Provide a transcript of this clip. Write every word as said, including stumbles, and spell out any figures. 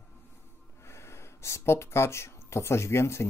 Spotkać to coś więcej.